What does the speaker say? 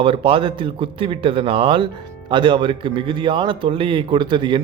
அவர் பாதத்தில் குத்திவிட்டதனால் அது அவருக்கு மிகுதியான தொல்லையை கொடுத்தது.